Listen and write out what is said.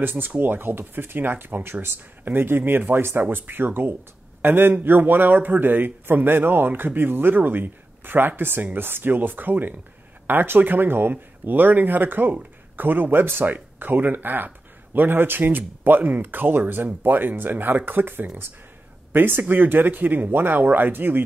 Medicine school, I called up 15 acupuncturists and they gave me advice that was pure gold. And then your 1 hour per day from then on could be literally practicing the skill of coding. Actually coming home, learning how to code, code a website, code an app, learn how to change button colors and buttons and how to click things. Basically, you're dedicating 1 hour ideally.